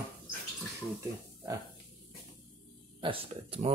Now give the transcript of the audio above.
Aspetta.